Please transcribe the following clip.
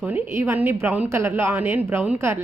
ఇవన్నీ బ్రౌన్ కలర్లో, onion brown.